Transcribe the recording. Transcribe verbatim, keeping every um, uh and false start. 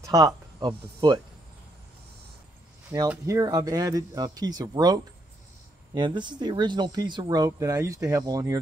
top of the foot. Now here I've added a piece of rope, and this is the original piece of rope that I used to have on here.